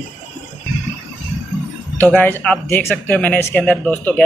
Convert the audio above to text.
तो गाइज आप देख सकते हो मैंने इसके अंदर दोस्तों।